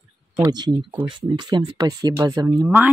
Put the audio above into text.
Очень вкусный. Всем спасибо за внимание.